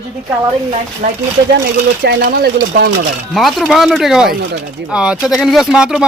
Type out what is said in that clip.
যদি colouring light নিতে চান, এগুলো চাইনা মাল, এগুলো 52 টাকা। মাত্র 52 টাকা ভাই। 52 টাকা, জি ভাই। আচ্ছা দেখেন ভিউয়ার্স, মাত্র।